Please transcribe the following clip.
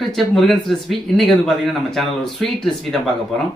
Chef Murugan's recipe. இன்னைக்கு வந்து பார்த்தீங்கன்னா நம்ம சேனல் ஒரு ஸ்வீட் ரெசிபி தான் பார்க்க போகிறோம்.